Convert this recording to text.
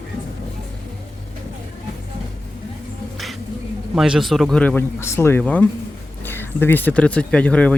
Майже 40 гривень слива. 235 гривень.